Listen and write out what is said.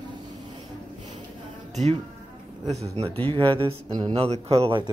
Do you have this in another color like the